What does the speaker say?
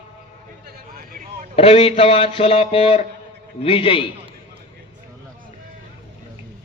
रवी चव्हाण सोलापूर विजयी.